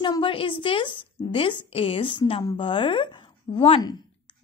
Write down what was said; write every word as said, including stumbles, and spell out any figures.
Number is this? This is number one.